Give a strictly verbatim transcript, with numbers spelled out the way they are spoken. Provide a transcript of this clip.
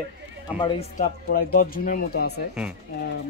আমার স্টাফ প্রায় দশ জনের মতো আছে। হুম। আহ,